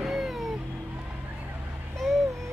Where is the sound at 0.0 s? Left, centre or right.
Centre.